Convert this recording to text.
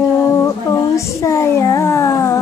Oh sayang.